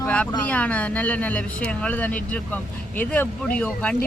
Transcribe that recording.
அப்படியான நல்ல நல்ல விஷயங்கள் தண்ணிட்டு இருக்கோம். எது எப்படியோ.